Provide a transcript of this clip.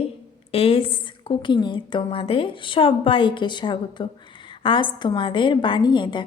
S কুকিংয়ে তোমাদের সবাইকে স্বাগত। আজ তোমাদের বানিয়ে।